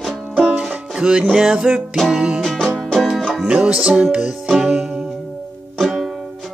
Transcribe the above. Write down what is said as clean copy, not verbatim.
Could never be, no sympathy.